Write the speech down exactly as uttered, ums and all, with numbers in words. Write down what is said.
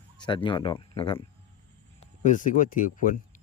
สัตว์ยอดออกนะครับ รู้สึกว่าถือฝน